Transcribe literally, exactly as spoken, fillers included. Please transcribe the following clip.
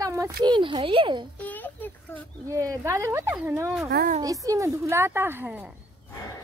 Machine है ये। ये देखो, ये गाजर होता है ना, हाँ। इसी में धुलाता है।